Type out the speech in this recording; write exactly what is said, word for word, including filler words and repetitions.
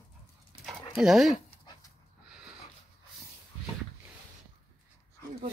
Hello.